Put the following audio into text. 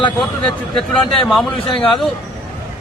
కోట్లు తెచ్చుడంటే మామూలు విషయం కాదు.